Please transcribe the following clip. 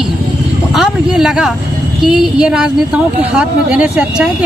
तो अब ये लगा कि ये राजनेताओं के हाथ में देने से अच्छा है कि।